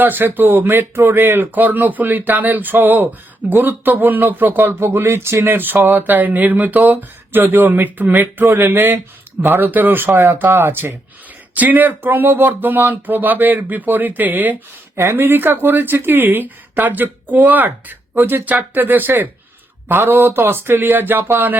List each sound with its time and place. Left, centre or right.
0.0 s speech: right
4.7 s speech: right